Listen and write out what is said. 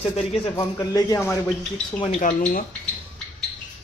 अच्छे तरीके से फर्म कर लेके हमारे बजी चिक्स को मैं निकाल लूँगा।